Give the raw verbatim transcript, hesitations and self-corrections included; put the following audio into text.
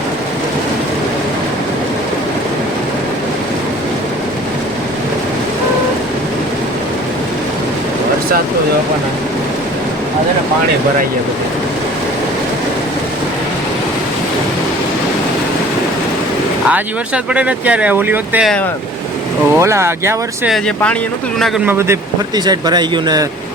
વરસાદ તો જો પણ આ છે ને પાણી ભરાઈ ગયા બધે. આજ વરસાદ પડે ને અત્યારે, ઓલી વખતે ઓલા ગયા વર્ષે જે પાણી નહોતું જુનાગઢમાં બધે ફરતી સાઈડ ભરાઈ ગયું ને.